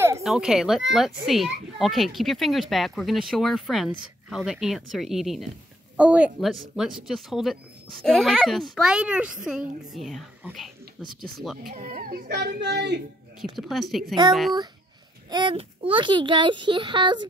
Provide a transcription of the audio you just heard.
Okay, let's see. Okay, keep your fingers back. We're going to show our friends how the ants are eating it. Oh, let's just hold it still like this. It has spider things. Yeah, okay. Let's just look. He's got a knife. Keep the plastic thing back. And look, you guys, he has.